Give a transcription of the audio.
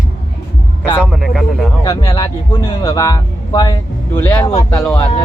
ก็ซ้ำมันกันนั่นแหละ กับแม่รัดอีกผู้หนึงแบบว่าคอยดูแลลูกตลอด